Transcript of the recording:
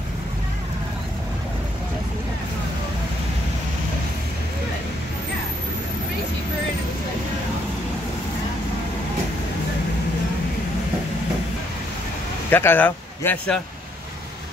Cắt ra sao? Yes sir.